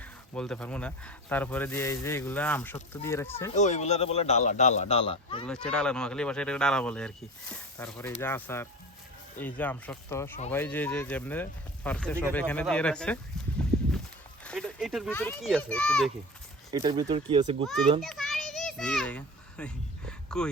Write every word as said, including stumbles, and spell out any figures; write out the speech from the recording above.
বলতে পারবো না। তারপরে দিয়ে এই যে এগুলা আমসত্ত্ব দিয়ে রাখছে। ও, এগুলারে বলে ডালা, ডালা, ডালা। এগুলো হচ্ছে ডালা, নোয়াখালী ভাষায় এটাকে ডালা বলে আর কি। তারপরে এই যে আচার, এই যে আমসত্ত্ব, সবাই যে যে যেমনে পারছে সব এখানে দিয়ে রাখছে। এটা এটার ভিতরে কি আছে একটু দেখি, এটার ভিতরে কি আছে গুপ্তধন? দিয়ে দেখেন কই।